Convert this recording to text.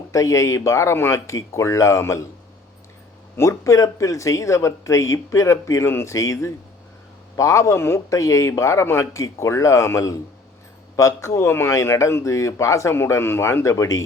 மூட்டையை பாரமாக்கிக் கொள்ளாமல் முற்பிறப்பில் செய்தவற்றை இப்பிறப்பிலும் செய்து பாவ மூட்டையை பாரமாக்கிக் கொள்ளாமல் பக்குவமாய் நடந்து பாசமுடன் வாழ்ந்தபடி.